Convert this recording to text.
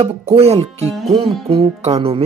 जब कोयल की कून कूं कानों में।